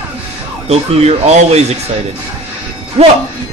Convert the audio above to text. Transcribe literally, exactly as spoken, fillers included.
Goku, you're always excited. What?